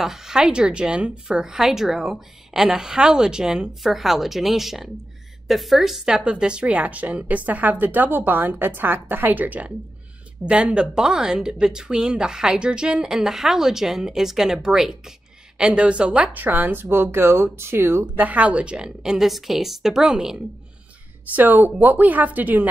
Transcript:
A hydrogen for hydro and a halogen for halogenation. The first step of this reaction is to have the double bond attack the hydrogen. Then the bond between the hydrogen and the halogen is going to break, and those electrons will go to the halogen, in this case, the bromine. So what we have to do